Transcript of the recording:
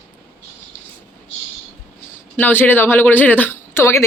নাও ছেড়ে দাও, ভালো করে ছেড়ে দাও। তোমাকে।